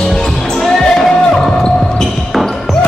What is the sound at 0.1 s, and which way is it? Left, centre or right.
Basketball bounce, centre.